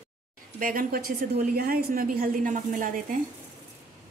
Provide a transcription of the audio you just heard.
बैगन को अच्छे से धो लिया है, इसमें भी हल्दी नमक मिला देते हैं।